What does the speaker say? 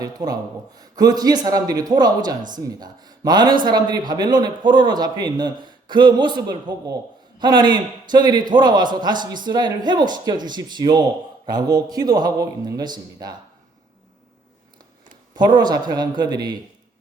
돌아오고 그 뒤에 사람들이 돌아오지 않습니다. 많은 사람들이 바벨론의 포로로 잡혀 있는 그 모습을 보고 하나님, 저들이 돌아와서 다시 이스라엘을 회복시켜 주십시오 라고 기도하고 있는 것입니다. 포로로 잡혀간 그들이